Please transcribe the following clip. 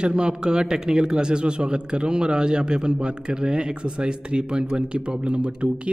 शर्मा आपका technical classes में स्वागत कर रहा हूं और आज यहाँ पे अपन बात कर रहे हैं एक्सरसाइज 3.1 की प्रॉब्लम नंबर 2 की।